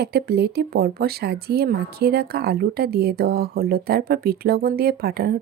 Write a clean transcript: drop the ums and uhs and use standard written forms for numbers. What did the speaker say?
একটা প্লেটে পরপর সাজিয়ে মাখিয়ে রাখা আলুটা দিয়ে দেওয়া হলো। তারপর বিট লবণ দিয়ে ফাটানো।